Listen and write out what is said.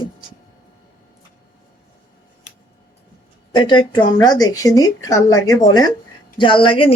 এটা একটু আমরা দেখে নিই, কার লাগে বলেন, যার লাগে।